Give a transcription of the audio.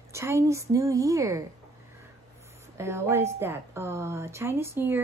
Chinese New Year. What is that? Chinese New Year.